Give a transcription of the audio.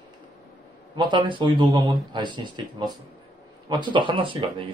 またね、そういう動画も配信していきますので。まあちょっと話がね、